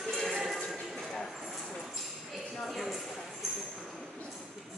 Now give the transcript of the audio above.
So it's not really practical from my perspective.